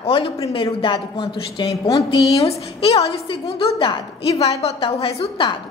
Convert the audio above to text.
Olha o primeiro dado, quantos tem pontinhos, e olha o segundo dado e vai botar o resultado.